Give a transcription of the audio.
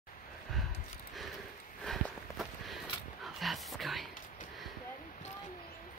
How fast it's going.